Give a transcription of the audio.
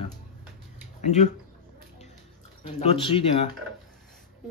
安啾，多吃一点啊。